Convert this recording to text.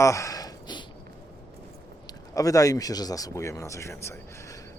A wydaje mi się, że zasługujemy na coś więcej.